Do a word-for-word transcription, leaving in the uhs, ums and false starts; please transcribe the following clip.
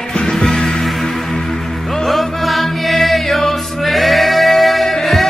Dok vam je još vreme.